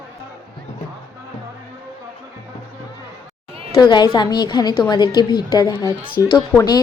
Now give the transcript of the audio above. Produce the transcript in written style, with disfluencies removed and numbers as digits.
তো গাইস, আমি এখানে তোমাদেরকে ভিড়টা দেখাচ্ছি। তো ফোনে।